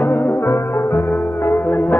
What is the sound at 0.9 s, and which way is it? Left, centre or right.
Music, left.